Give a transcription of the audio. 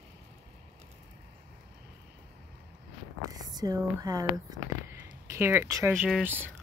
Still have carrot treasures.